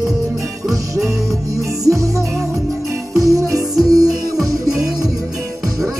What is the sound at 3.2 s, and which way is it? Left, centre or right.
Music, right.